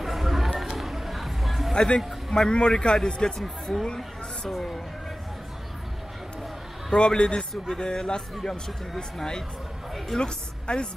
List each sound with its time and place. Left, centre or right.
0.0 s a sound: centre
2.3 s a man's voice: centre
6.9 s a man's voice: centre